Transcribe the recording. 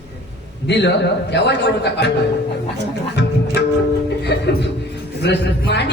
दिलं तेव्हा तेवढं काढलं. मांडी.